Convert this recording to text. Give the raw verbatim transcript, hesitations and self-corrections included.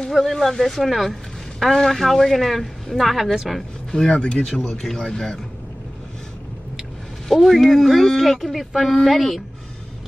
Really love this one though. I don't know how we're gonna not have this one. We have to get you a little cake like that. Or your groom's cake can be funfetti.